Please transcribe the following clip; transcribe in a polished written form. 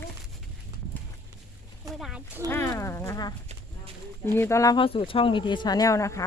นะคะ ยินดีต้อนรับเข้าสู่ช่องดีที Channel นะคะ